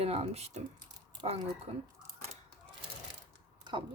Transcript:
Almıştım. Van Gogh'un tablo.